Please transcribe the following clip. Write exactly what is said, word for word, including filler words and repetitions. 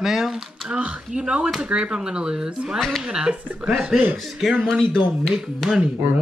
Now? Oh, you know it's a grape I'm gonna lose. Why do we even ask this question? Bet big. Scare money don't make money, bro.